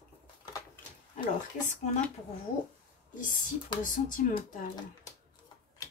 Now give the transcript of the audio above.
Alors, qu'est-ce qu'on a pour vous ici pour le sentimental?